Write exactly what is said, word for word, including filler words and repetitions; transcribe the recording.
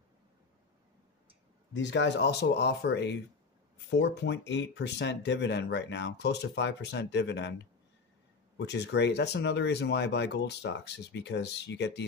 These guys also offer a four point eight percent dividend right now, close to five percent dividend, which is great. That's another reason why I buy gold stocks, is because you get these.